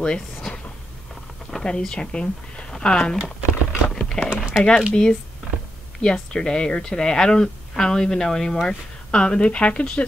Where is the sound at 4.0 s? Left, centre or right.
Centre.